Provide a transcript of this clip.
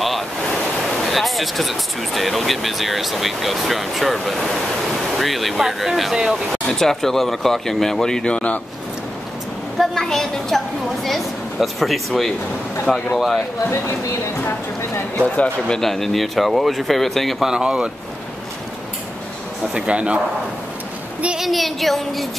Odd. It's just because it's Tuesday. It'll get busier as the week goes through, I'm sure, but really weird right now. It's after 11 o'clock, young man. What are you doing up? Put my hand in Chuck Norris's. That's pretty sweet. Not gonna lie. 11, you mean it's after midnight? That's after midnight in Utah. What was your favorite thing at Planet Hollywood? I think I know. The Indiana Jones.